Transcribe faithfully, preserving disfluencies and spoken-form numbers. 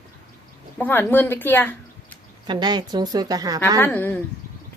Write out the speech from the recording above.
บ่ฮอดหมื่นจักเที่ย กันได้สูงสุดก็หา ห้าพัน พัน อืม